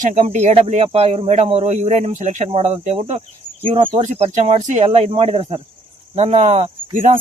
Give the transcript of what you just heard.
Committee AWF ಇವ್ರು madam ಅವರು, ಇವರೇ ನಿಮ್ಮ ಸೆಲೆಕ್ಷನ್ ಮಾಡೋದು ಅಂತ ಹೇಳ್ಬಿಟ್ಟು ಇವ್ರನ್ನ ತೋರಿಸಿ ಪರಿಚಯ ಮಾಡಿಸಿ ಎಲ್ಲ ಇದು ಮಾಡಿದ್ರು ಸರ್. ನನ್ನ ವಿಧಾನ.